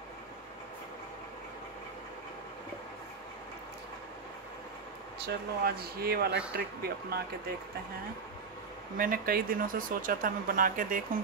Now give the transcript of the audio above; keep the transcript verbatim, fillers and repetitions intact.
चलो आज ये वाला ट्रिक भी अपना के देखते हैं। मैंने कई दिनों से सोचा था मैं बना के देखूंगी।